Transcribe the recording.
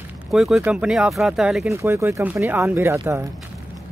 कोई कोई company of रहता है, लेकिन कोई कोई कंपनी ऑन भी रहता है।